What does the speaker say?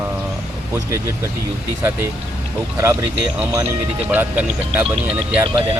post graduate કરતી યુવતી સાથે બહુ ખરાબ રીતે, અમાનવીય રીતે બળાત્કારની ઘટના બની અને ત્યારબાદ એના